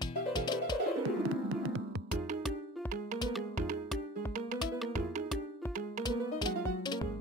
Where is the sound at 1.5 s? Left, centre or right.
Right.